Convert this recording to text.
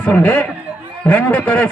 உண்டு. ரெண்டு.